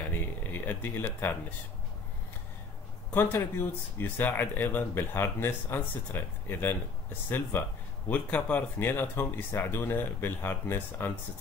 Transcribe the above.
يعني يؤدي إلى ال tarnish. Contributes، يساعد أيضا بال hardness and strength. إذا ال silver وال copper اثنيناتهم يساعدونا بال hardness and.